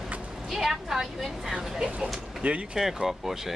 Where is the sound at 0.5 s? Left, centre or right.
Centre.